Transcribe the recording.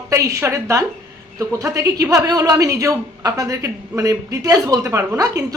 ঈশ্বরের দান। তো কোথা থেকে কিভাবে হলো আমি নিজেও আপনাদেরকে মানে ডিটেলস বলতে পারবো না, কিন্তু।